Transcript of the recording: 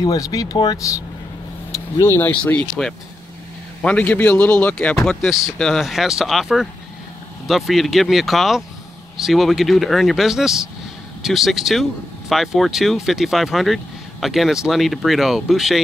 USB ports, really nicely equipped. Wanted to give you a little look at what this has to offer. I'd love for you to give me a call, see what we can do to earn your business. 262-542-5500. Again, it's Lenny DeBrito, Boucher